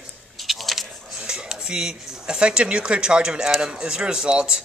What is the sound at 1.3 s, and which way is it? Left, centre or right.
Speech, centre.